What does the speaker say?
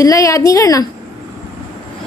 याद नहीं करना।